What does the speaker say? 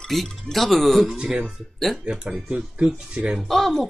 多分、空気違います。え？やっぱり空気違います。ああ、もう。